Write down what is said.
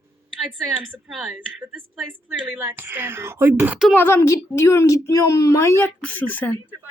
I'd say I'm surprised, but this place clearly lacks standards. Ay bıktım adam, git diyorum gitmiyor. Manyak mısın sen?